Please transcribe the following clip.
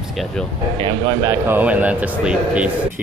Schedule. Okay, I'm going back home and then to sleep. Peace.